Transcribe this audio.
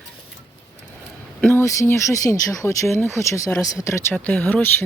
На осінь я щось інше хочу. Я не хочу зараз витрачати гроші.